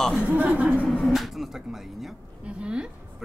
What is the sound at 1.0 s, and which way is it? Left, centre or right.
A woman's voice, centre.